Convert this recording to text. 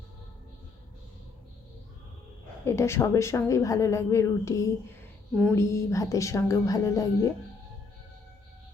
এটা সবের সঙ্গেই ভালো লাগবে, রুটি, মুড়ি, ভাতের সঙ্গেও ভালো লাগবে।